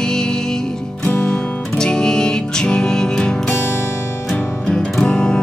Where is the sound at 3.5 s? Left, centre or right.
Left.